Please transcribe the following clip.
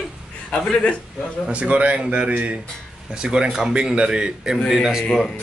Apa tuh, Gus? Nasi goreng kambing dari MD Nasgor.